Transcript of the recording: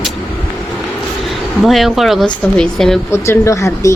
ভয়ঙ্কর অবস্থা হয়েছে। আমি প্রচণ্ড হাত দিয়ে।